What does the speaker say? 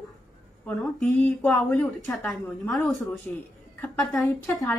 ပေါ့နော်ဒီကွာဝေးလေးကိုတစ်ချက်တိုင်းပြီးတော့ညီမတို့ဆိုလို့ရှိရင်ပတ်တန်ဖြတ်ထား။